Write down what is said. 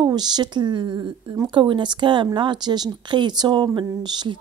وجدت المكونات كاملة، الدجاج نقيته من.